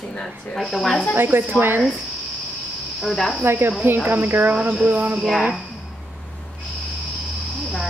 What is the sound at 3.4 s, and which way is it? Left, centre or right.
Speech, right.